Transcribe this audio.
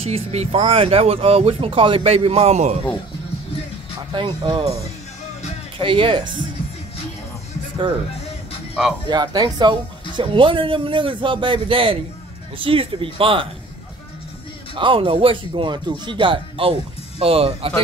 She used to be fine. That was whatchamacallit baby mama. Who? I think KS. Skur. Oh. Yeah, I think so. One of them niggas her baby daddy, and she used to be fine. I don't know what she going through. She got, I think.